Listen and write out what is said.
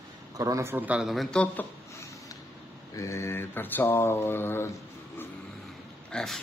Corona frontale da 28, perciò è.